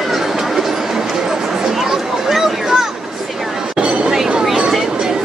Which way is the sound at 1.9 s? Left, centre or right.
Centre.